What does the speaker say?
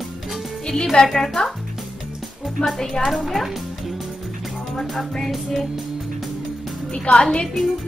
Idli batter का उपमा तैयार हो गया और अब मैं इसे निकाल लेती हूँ।